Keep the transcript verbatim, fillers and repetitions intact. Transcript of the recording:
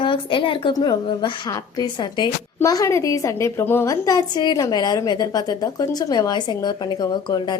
எல்லாருக்கும் ரொம்ப ரொம்ப happy Sunday. Mahanadi Sunday promo வந்தாச்சு. நம்ம எல்லாரும் எதிர்பார்த்தது தான். கொஞ்சம் என் வாய்ஸ் இக்னோர் பண்ணிக்கோங்க, கோல்டாக.